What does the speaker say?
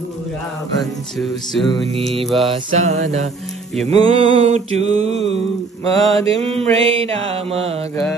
भन्छु सुनि बसन यो मुटु म तिम्रै नाम।